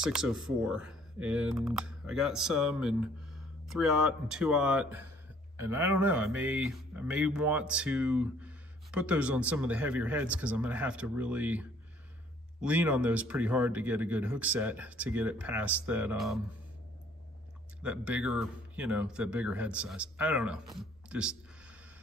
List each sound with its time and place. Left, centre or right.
0.0 s speech: centre
17.8 s speech: centre